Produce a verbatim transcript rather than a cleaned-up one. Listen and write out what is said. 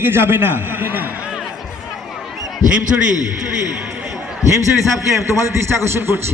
যাবে না। হিমছড়ি, হিমছড়ি সাহেবকে তোমাদের দৃষ্টি আকর্ষণ করছি।